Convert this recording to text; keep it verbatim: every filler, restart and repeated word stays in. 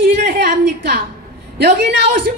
일을 해야 합니까? 여기 나오신